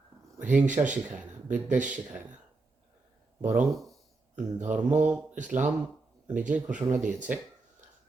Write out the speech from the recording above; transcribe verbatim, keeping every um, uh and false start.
হিংসা শেখায় না, বিদ্বেষ শেখায় না, বরং ধর্ম ইসলাম নিজেই ঘোষণা দিয়েছে।